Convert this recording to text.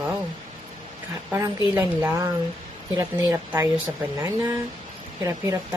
Wow. Parang kailan lang. Hirap na hirap tayo sa banana. Hirap-hirap.